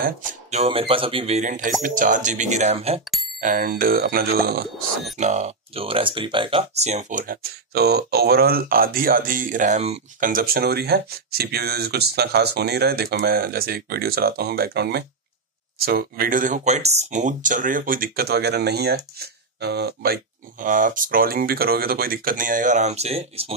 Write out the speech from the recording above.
है। जो मेरे पास अभी वेरिएंट है इसमें 4 GB की रैम है एंड अपना जो रास्पबेरी पाई का CM4 है। तो ओवरऑल आधी आधी रैम कंजप्शन हो रही है, CPU कुछ इतना खास हो नहीं रहा है। देखो मैं जैसे एक वीडियो चलाता हूँ बैकग्राउंड में, सो वीडियो देखो क्वाइट स्मूथ चल रही है, कोई दिक्कत वगैरह नहीं है। बाइक आप स्क्रॉलिंग भी करोगे तो कोई दिक्कत नहीं आएगा, आराम से स्मूथ।